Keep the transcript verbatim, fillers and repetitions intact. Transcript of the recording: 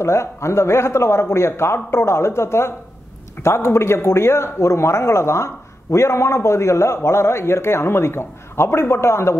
அந்த வேகத்தில் வரக்கூடிய காற்றோட அழுத்தத்தை தாக்கு பிடிக்கக்கூடிய ஒரு மரங்களை தான் உயரமான பகுதிகளில் வளர இயற்கை அனுமதிக்கும். அப்படிப்பட்ட அந்த